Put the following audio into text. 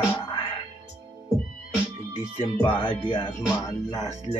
Dicen varias malas.